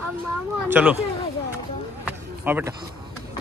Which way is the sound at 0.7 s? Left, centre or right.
Centre.